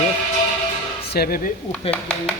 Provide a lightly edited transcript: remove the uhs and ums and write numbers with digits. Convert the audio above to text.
Sebebi UPG'nin.